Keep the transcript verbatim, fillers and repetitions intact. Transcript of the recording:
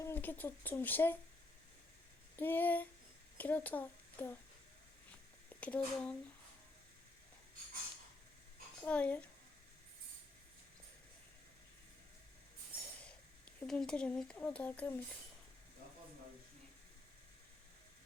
Şimdiki tuttuğum şey bir Kirota Kirodan. Hayır. Mikro mikro mikro.